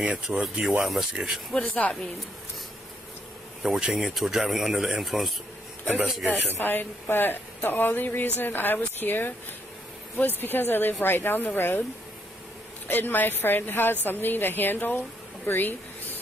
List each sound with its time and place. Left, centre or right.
0.3 s speech: right
0.8 s speech: centre
1.8 s speech: left
3.6 s speech: centre
6.6 s speech: left
12.8 s speech: left
15.4 s a sound: left